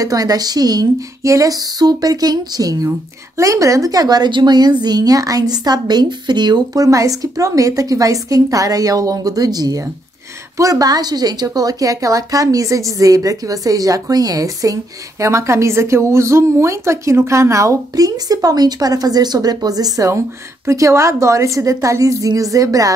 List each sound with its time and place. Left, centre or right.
0.0 s a woman's voice: right
4.8 s a woman's voice: right
20.6 s a woman's voice: right